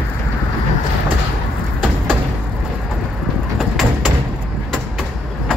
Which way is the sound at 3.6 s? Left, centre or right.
Centre.